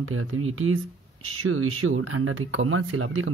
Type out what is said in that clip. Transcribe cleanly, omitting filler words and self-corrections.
ಅಂತ ಹೇಳ್ತೀವಿ. It is issued under the common seal of the.